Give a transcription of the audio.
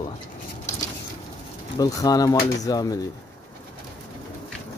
بالخانة مال الزاملي.